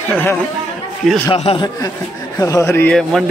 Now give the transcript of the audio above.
किसान और ये मंडी।